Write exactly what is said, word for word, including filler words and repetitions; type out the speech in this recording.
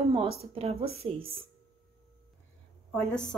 Eu mostro pra vocês. Olha só.